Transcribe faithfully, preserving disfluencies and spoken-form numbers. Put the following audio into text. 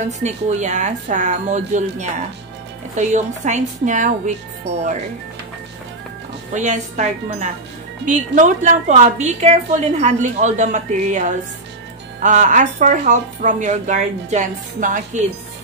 Ni Kuya sa module niya. Ito yung science niya, week four. Oh, Kuya, start mo na. Be, note lang po, ah, be careful in handling all the materials. Uh, ask for help from your guardians, mga kids.